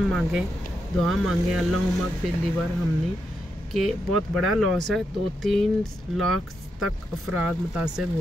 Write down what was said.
मांगें, दुआ मांगें, अल्लाहुम्मा ग़फिर ली वरहमनी, कि बहुत बड़ा लॉस है, 2-3 लाख तक अफराद मुतासर।